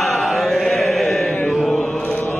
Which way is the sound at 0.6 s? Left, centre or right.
Centre.